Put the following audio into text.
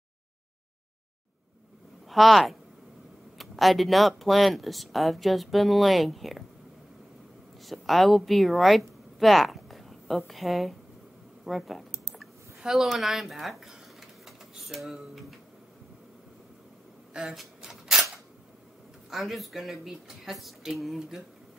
Hi. I did not plan this. I've just been laying here. So I will be right back. Okay? Right back. Hello, and I am back. So, I'm just gonna be testing.